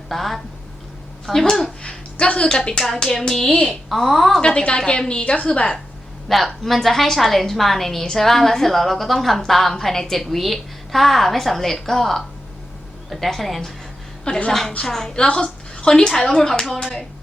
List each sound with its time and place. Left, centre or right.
0.1 s a woman's voice: centre
1.8 s a woman's voice: left
2.8 s speech: centre
3.5 s a woman's voice: centre
3.8 s a woman's voice: centre
4.4 s a woman's voice: left
6.2 s a woman's voice: centre
14.3 s a woman's voice: left
14.8 s speech: centre
15.1 s a woman's voice: left; by 17.1 s centre